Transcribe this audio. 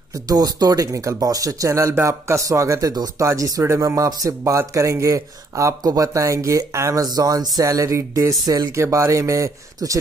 दोस्तों, technical boss channel में आपका स्वागत है। दोस्तों, आज इस वीडियो में हम आपसे बात करेंगे, आपको बताएंगे Amazon salary day cell के बारे में। तो।